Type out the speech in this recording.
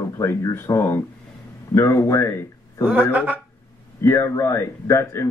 Played your song. No way. For real? Yeah, right. That's